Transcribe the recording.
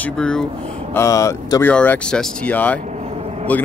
Subaru WRX STI. Looking